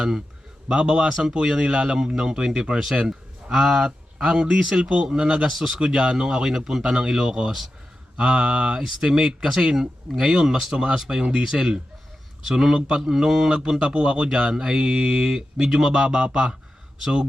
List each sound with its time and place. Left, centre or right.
0.7 s speech: right
4.8 s speech: right
5.5 s speech: centre
5.8 s speech: right
8.8 s speech: centre